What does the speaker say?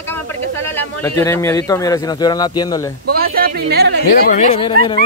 Porque solo la Moli. Le tienen miedito, mire, si no estuvieran latiéndole. Vos vas a ser la primera. Mire, pues, mire, mire, mire.